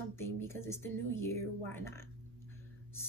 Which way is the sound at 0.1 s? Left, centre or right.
Centre.